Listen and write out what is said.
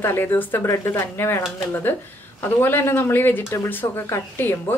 തലേ ദിവസത്തെ ബ്രെഡ് തന്നെ വേണം എന്നുള്ളത്. അതുപോലെ തന്നെ നമ്മൾ ഈ വെജിറ്റബിൾസൊക്കെ കട്ട് ചെയ്യുമ്പോൾ